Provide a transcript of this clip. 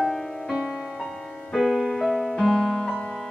(no speech)